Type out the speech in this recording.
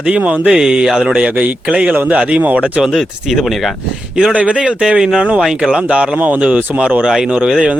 அதிகமாக வந்து அதனுடைய கிளைகளை வந்து அதிகமாக உடச்சி வந்து இது பண்ணியிருக்காங்க. இதனுடைய விதைகள் தேவைன்னாலும் வாங்கிக்கலாம் தாராளமாக. வந்து சுமார் ஒரு 500 விதை வந்து.